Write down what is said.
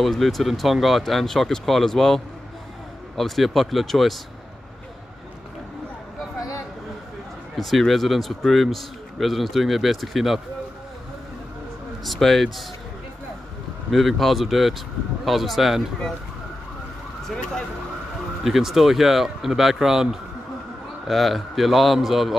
Was looted in Tongaat and Shakaskraal as well. Obviously a popular choice. You can see residents with brooms, residents doing their best to clean up. Spades, moving piles of dirt, piles of sand. You can still hear in the background the alarms